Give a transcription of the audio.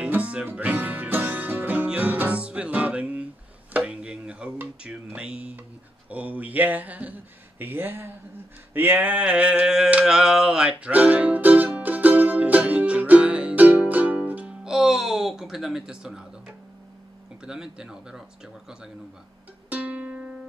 Bring it to me, bring your sweet loving, bringing home to me. Oh yeah. Oh, I try to treat you right. Oh, completamente stonato. Completamente no, però c'è qualcosa che non va.